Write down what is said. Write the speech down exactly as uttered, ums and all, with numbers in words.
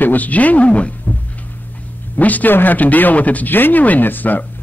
It was genuine. We still have to deal with its genuineness, though.